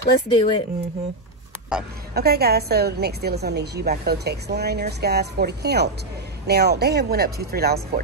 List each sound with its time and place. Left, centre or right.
0.3 s speech: centre
1.7 s a woman's voice: centre
2.1 s a woman's voice: right